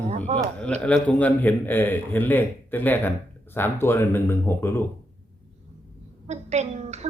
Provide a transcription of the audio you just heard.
แล้วถุงเงินเห็นเลขแรกๆกันสามตัวเนี่ย116เลยลูก มันเป็นข้าง